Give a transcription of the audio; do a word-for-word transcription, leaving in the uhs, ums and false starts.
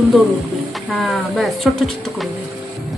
সুন্দর উঠবে। হ্যাঁ, ব্যাস, ছোট্ট ছোট্ট করে দে।